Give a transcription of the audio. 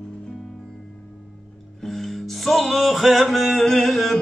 Solixê mi.